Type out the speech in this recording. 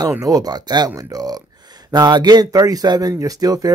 I don't know about that one, dog. Now, again, 37, you're still fair.